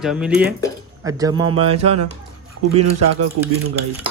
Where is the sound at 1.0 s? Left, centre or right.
Centre.